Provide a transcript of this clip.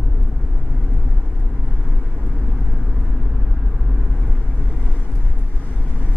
(no speech)